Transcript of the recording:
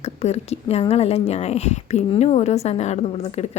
പെറുക്കി. ഞങ്ങളല്ല ഞാൻ പിന്നെ ഓരോ സാധനം അവിടെ നിന്ന് ഇവിടെ നിന്നൊക്കെ എടുക്കുക.